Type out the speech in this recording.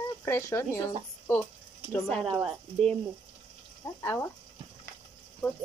Fresh onions. Oh, These are our demo. Our?